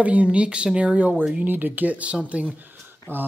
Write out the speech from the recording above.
Have a unique scenario where you need to get something